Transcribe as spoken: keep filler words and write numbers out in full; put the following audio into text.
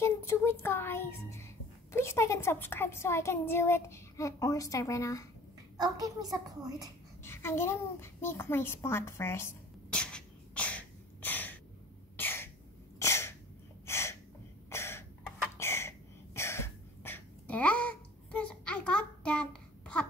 Can do it, guys. Please like and subscribe so I can do it. And, or Serena. Oh, give me support. I'm gonna make my spot first. Yeah, because I got that pop.